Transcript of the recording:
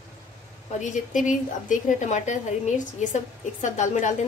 और ये जितने भी आप देख रहे हैं टमाटर, हरी मिर्च, ये सब एक साथ दाल में डाल देना।